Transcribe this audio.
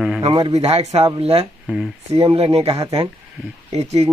हमर विधायक साहब ला, सीएम ला नहीं कहत हन ये चीज।